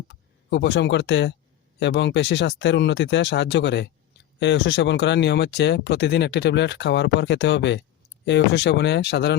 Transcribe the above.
উপশম করতে এবং পেশি স্বাস্থ্যের উন্নতিতে সাহায্য করে। এই ওষুধ সেবন করার নিয়ম হচ্ছে প্রতিদিন একটি ট্যাবলেট খাওয়ার পর খেতে হবে। এই ওষুধ সেবনে সাধারণ।